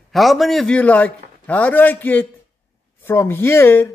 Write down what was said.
How many of you like, how do I get from here